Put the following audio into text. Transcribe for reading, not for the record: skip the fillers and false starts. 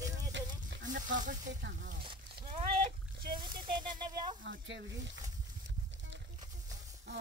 Anne, kağıt şeytan ha. Çeviri teyze ne ya? Ha, çeviri.